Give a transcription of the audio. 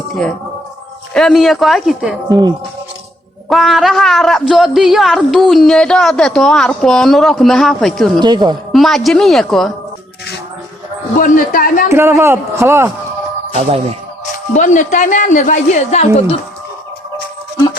এ মিয়ে কয় কিতে? কয় আর হার যদি আর দুনিয়া দে তো আর কোন রকমে হাফাইতো না। কে কয়? মাঝে মিয়ে কয়। বন্যের টাইমে। কিরা রাফাত হালা। বন্যের টাইমে আনে ভাই জাল কদ্দুর।